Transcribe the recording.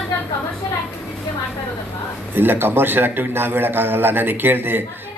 Commercial ಆಕ್ಟಿವಿಟೀಸ್ಗೆ ಮಾಡ್ತಾ ಇರೋದಲ್ವಾ? ಇಲ್ಲ, commercial activity ನಾವು ಹೇಳೋಕ್ಕಾಗಲ್ಲ. ನನಗೆ ಕೇಳಿದೆ.